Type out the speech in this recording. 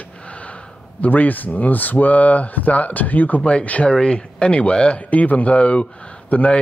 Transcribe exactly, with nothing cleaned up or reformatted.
The reasons were that you could make sherry anywhere, even though the name